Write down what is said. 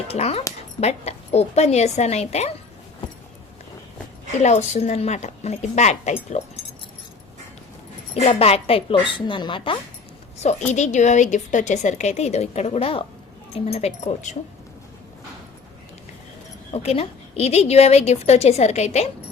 ఇట్లా. But open చేస్తానైతే ఇలా వస్తుందన్నమాట మనకి బ్యాగ్ టైప్లో, ఇలా బ్యాగ్ టైప్లో వస్తుందన్నమాట. సో ఇది give away gift వచ్చేసరికి అయితే ఇదో ఇక్కడ కూడా ఏమైనా పెట్టుకోవచ్చు, ఓకేనా? ఇది give away gift వచ్చేసరికి అయితే.